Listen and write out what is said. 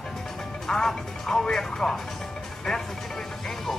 Up, all the way across. That's a different angle.